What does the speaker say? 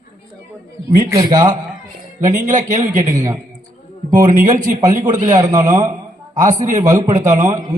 வீட்டில் இருக்கா? இல்லை நீங்களே கேள்வி கேட்டுக்குங்க. இப்போ ஒரு நிகழ்ச்சி பள்ளிக்கூடத்துல இருந்தாலும் ஆசிரியர் வகுப்படுத்தாலும்.